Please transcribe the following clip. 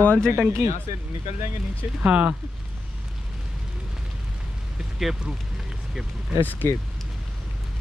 कौन सी टंकी? यहाँ से निकल जाएंगे नीचे। हाँ, Escape route, escape route, escape.